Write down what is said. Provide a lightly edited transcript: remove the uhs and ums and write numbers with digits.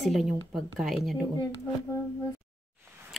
Sila yung pagkain niya doon.